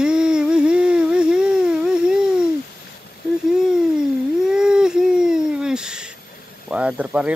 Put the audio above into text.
Wihi, wihi, wihi. Wihi, wihi, wish. Water.